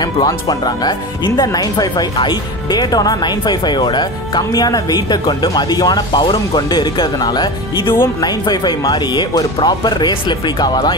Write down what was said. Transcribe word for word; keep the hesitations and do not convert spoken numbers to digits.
Launch பண்றாங்க. இந்த nine five five i Daytona nine five ஃபைவோட கம்மியான வெயிட்டை கொண்டும் அதிகமான பவரும் கொண்டு இருக்கிறதுனால இதுவும் nine five five மாதிரியே ஒரு ப்ராப்பர் ரேஸ் ரெப்ளிகாவாக தான்.